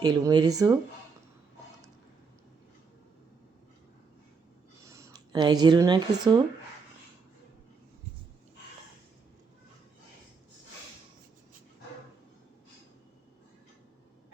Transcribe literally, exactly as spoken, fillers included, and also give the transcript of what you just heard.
તેલ ઉમેરીશું. રાઈ જીરું નાખીશું.